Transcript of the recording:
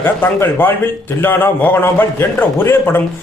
தங்கள் வாழ்வில் தில்லானா மோகனாம்பாள் என்ற ஒரே படம்.